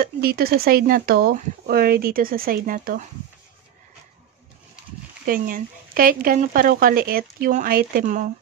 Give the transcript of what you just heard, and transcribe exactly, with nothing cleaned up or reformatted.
Dito sa side na to or dito sa side na to. Ganyan. Kahit gaano pa raw kaliit yung item mo.